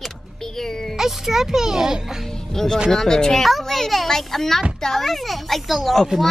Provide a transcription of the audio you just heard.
Bigger. It's dripping. And going on the trampoline. Like, I'm not those. Like the long